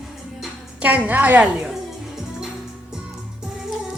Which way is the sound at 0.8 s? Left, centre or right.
Centre.